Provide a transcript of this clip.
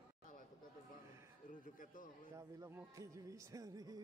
Salah itu katong bangun, rujuk katong. Kak bilang Moki ju bisa ni.